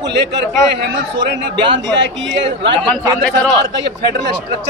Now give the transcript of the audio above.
को लेकर के हेमंत सोरेन ने बयान दिया है कि ये राज्य केंद्र सरकार का ये फेडरल स्ट्रक्चर।